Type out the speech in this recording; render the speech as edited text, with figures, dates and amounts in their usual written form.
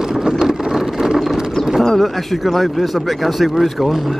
Oh look, Ash has gone over this. I better go and see where he's gone.